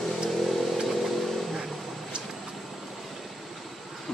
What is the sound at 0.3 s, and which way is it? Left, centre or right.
Vehicle, centre.